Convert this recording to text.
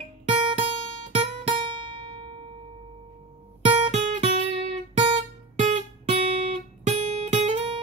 (no speech)